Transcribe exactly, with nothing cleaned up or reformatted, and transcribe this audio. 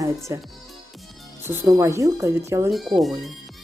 Соснова гілка від ялинкової?